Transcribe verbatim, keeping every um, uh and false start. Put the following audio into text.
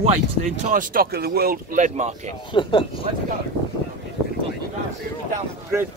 Weight the entire stock of the world lead market. Let's go. Down the grid.